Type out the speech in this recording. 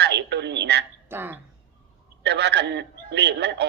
ตัวนี้นะ จ้า แต่ว่าคันเลขมันอ